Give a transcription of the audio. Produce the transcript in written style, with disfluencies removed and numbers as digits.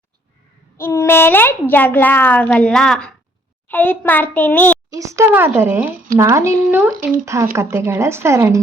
ಇನ್ಮೇಲೆ ಜಗಳ ಆಗಲ್ಲ, ಹೆಲ್ಪ್ ಮಾಡ್ತೀನಿ. ಇಷ್ಟವಾದರೆ ನಾನಿನ್ನೂ ಇಂಥ ಕತೆಗಳ ಸರಣಿ.